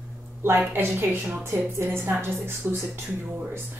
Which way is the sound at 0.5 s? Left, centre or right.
Right.